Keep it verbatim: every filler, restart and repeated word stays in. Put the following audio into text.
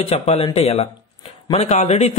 చెప్పాలంటే ఎలా? మనకు ఆల్రెడీ.